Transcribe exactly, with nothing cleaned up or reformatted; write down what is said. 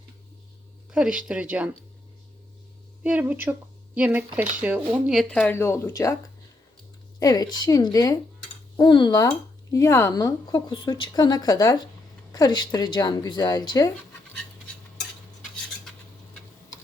Karıştıracağım. Bir buçuk yemek kaşığı un yeterli olacak. Evet, şimdi unla yağımı kokusu çıkana kadar karıştıracağım güzelce.